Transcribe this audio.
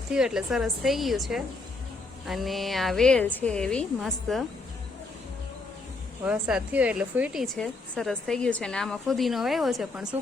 થયું એટલે સરસ થઈ ગયું છે. અને આ વેલ છે એવી મસ્ત, વરસાદ થયો એટલે ફૂટી છે, સરસ થઈ ગયું છે. અને આમાં ફુદીનો વાવ્યો છે પણ.